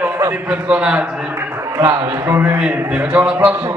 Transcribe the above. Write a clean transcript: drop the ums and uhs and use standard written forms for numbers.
Di personaggi, bravi, complimenti. Facciamo un applauso.